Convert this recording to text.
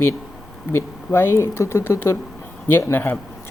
บิดไว้ทุดๆๆเยอะนะครับ